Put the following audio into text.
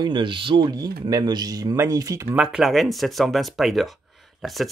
Une jolie, même magnifique McLaren 720 Spider. La